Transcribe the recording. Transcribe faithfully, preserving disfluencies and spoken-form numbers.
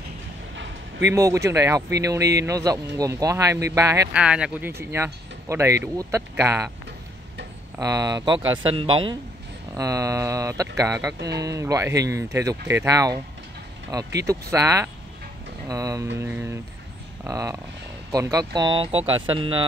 Quy mô của trường đại học VinUni nó rộng gồm có hai mươi ba héc ta nha cô chú anh chị nha. Có đầy đủ tất cả, à, có cả sân bóng, à, tất cả các loại hình thể dục thể thao, à, ký túc xá, à, à, còn có, có, có cả sân.